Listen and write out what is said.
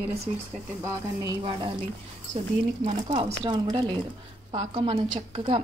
వేరే స్వీట్స్కి అయితే బాగా నెయ్యి వాడాలి. సో దీనికి మనకు అవసరం కూడా లేదు. పాకం మనం చక్కగా